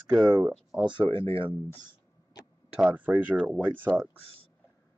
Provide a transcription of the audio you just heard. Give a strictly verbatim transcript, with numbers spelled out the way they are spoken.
Go, also Indians. Todd Frazier, White Sox.